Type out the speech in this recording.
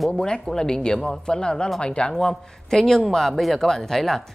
44S cũng là đỉnh điểm rồi, vẫn là rất là hoành tráng đúng không? Thế nhưng mà bây giờ các bạn thấy là